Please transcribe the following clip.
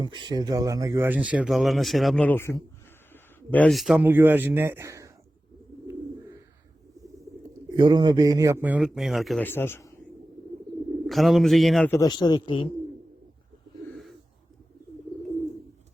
Kuş sevdalarına, güvercin sevdalarına selamlar olsun. Beyaz İstanbul güvercinine yorum ve beğeni yapmayı unutmayın arkadaşlar. Kanalımıza yeni arkadaşlar ekleyin.